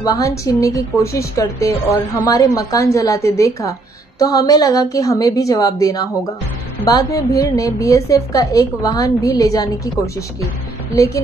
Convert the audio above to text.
वाहन छीनने की कोशिश करते और हमारे मकान जलाते देखा तो हमें लगा कि हमें भी जवाब देना होगा। बाद में भीड़ ने बीएसएफ का एक वाहन भी ले जाने की कोशिश की, लेकिन।